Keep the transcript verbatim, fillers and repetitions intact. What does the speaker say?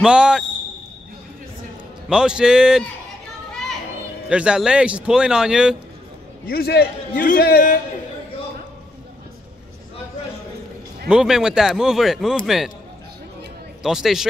Smart. Motion. There's that leg. She's pulling on you. Use it. Use it. Movement with that. Move it. Movement. Don't stay straight.